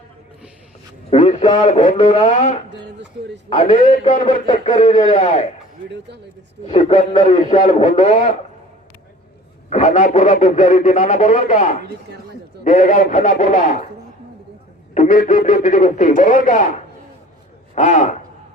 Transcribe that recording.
विशाल भोंडूना अनेकांवर टक्कर दिलेली आहे. सिकंदर विशाल भोंडो खानापूरला कुस्ती होती नाना, बरोबर का? बेळगाव खानापूरला तुम्ही जोडली होती ती कुस्ती, बरोबर का? हा.